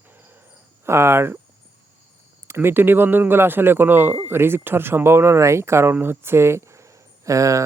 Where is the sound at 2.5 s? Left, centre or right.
Right.